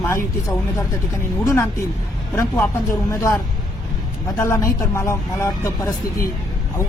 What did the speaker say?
महायुतीचा उमेदवार त्या ठिकाणी निवडून आणतील. परंतु आपण जर उमेदवार बदलला नाही तर मला वाटतं परिस्थिती अवघड.